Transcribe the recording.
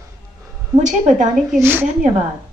मुझे बताने के लिए धन्यवाद।